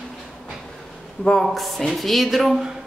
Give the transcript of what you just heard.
Box sem vidro.